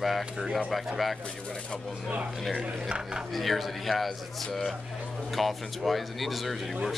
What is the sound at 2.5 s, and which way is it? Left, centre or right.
Speech, right.